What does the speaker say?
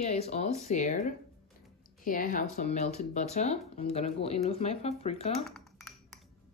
Here is all seared. Here I have some melted butter. I'm gonna go in with my paprika.